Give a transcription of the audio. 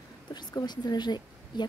To wszystko właśnie zależy, jak